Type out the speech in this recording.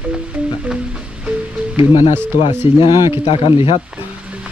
Gimana situasinya kita akan lihat.